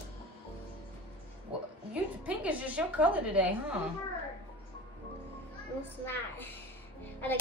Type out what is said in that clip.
Well, pink is just your color today, huh? No, it's not. I like.